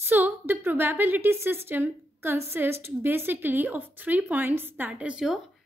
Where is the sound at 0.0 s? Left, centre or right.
Right.